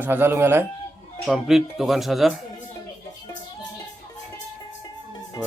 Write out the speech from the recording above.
সাজালুং এলায় complete দোকান সাজা। তো।